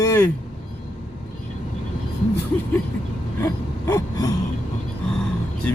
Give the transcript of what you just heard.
ย